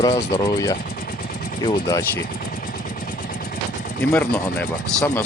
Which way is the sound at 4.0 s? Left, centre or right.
Centre.